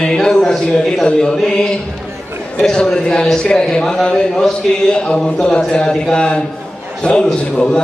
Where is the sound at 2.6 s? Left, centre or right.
Centre.